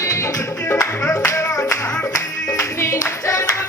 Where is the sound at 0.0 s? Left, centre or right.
Left.